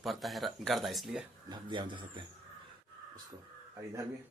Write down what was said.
पड़ता है गर्दा, इसलिए ढक दिया हूँ, देख सकते हैं उसको। और इधर भी।